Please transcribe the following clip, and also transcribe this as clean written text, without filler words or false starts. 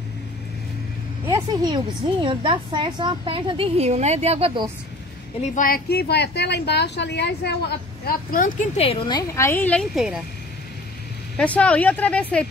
Esse riozinho dá acesso a uma perna de rio, né? De água doce. Ele vai aqui, vai até lá embaixo, aliás, é o Atlântico inteiro, né? A ilha inteira. Pessoal, e eu atravessei.